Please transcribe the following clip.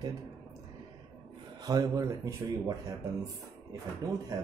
However, let me show you what happens if I don't have